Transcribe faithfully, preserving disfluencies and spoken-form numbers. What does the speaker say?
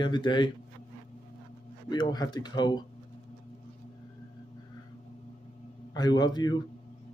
End of the day, we all have to go. I love you.